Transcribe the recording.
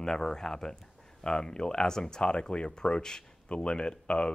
Never happen. You'll asymptotically approach the limit of